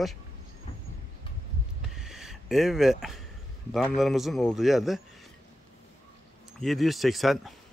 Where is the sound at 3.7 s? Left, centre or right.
Centre.